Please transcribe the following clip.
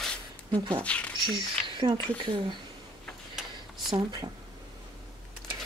Donc voilà, j'ai fait un truc simple.